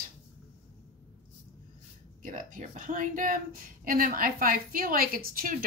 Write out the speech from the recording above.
Get up here behind him. And then if I feel like it's too